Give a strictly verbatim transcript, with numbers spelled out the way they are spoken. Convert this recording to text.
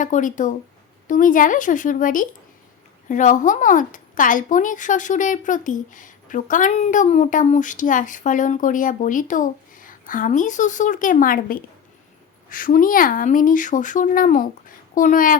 করিত, তুমি যাবে শ্বশুরবাড়ি? রহমত কাল্পনিক শ্বশুরের প্রতি প্রকাণ্ড মোটা মুষ্টি আস্ফালন করিয়া বলিত, হামি শ্বশুরকে মারবে। শুনিয়া মিনি শ্বশুর নামক কোনো এক।